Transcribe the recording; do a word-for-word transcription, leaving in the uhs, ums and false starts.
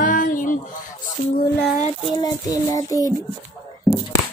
Angin sungguh latih latih latih.